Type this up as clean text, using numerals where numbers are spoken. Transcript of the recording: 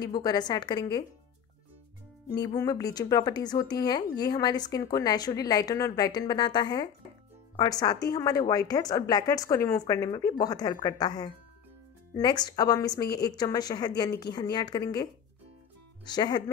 नींबू का रस ऐड करेंगे। नींबू में ब्लीचिंग प्रॉपर्टीज़ होती हैं, ये हमारी स्किन को नेचुरली लाइटन और ब्राइटन बनाता है और साथ ही हमारे व्हाइट हेड्स और ब्लैक हेड्स को रिमूव करने में भी बहुत हेल्प करता है। नेक्स्ट अब हम इसमें ये 1 चम्मच शहद यानी कि हनी ऐड करेंगे। शहद में